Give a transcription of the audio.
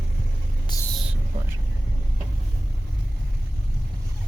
Super.